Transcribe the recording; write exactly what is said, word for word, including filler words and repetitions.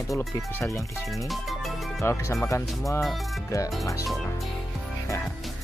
Itu lebih besar yang di sini. Kalau disamakan semua nggak masuk lah.